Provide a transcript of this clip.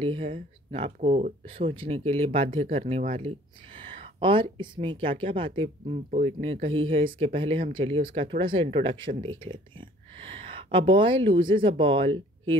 है, आपको सोचने के लिए बाध्य करने वाली। और इसमें क्या क्या बातें पोइट ने कही है, इसके पहले हम चलिए उसका थोड़ा सा इंट्रोडक्शन देख लेते हैं। A boy loses a ball, he